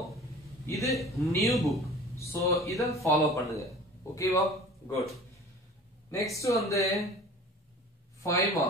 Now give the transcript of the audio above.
இது new book. So இதை follow பண்ணுங்க. ஓகேவா? குட். நெக்ஸ்ட் வந்து 5 மார்க்.